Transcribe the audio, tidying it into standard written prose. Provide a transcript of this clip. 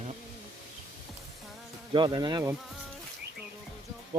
ครับ สุดยอดเลยนะครับผม